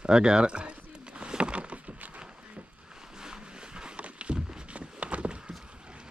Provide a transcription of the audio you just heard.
I got it.